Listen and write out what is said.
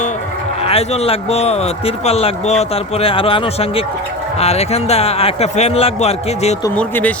আয়োজন লাগবো, তিরপাল লাগবো, তারপরে আরো আনুষঙ্গিক, আর এখান একটা ফ্যান লাগবো আর কি, যেহেতু মুরগি বেশি।